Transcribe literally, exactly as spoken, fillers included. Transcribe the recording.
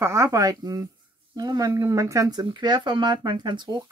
Verarbeiten. Ja, man man kann es im Querformat, man kann es hoch.